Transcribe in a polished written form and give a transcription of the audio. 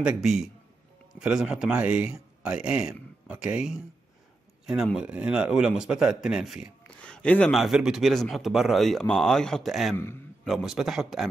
عندك be، فلازم أحط معاها إيه؟ I am. Okay، هنا الأولى مثبتة، الثانية منفية. إذا مع verb to be لازم أحط بره I، مع I أحط am، لو مثبتة أحط am.